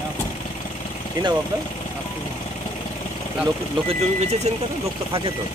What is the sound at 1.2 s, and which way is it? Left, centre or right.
Speech, centre.